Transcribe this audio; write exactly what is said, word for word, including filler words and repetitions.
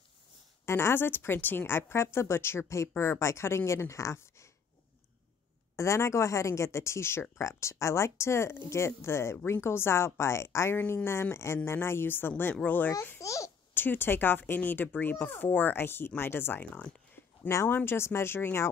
And as it's printing, I prep the butcher paper by cutting it in half. Then I go ahead and get the t-shirt prepped. I like to get the wrinkles out by ironing them, and then I use the lint roller to take off any debris before I heat my design on. Now I'm just measuring out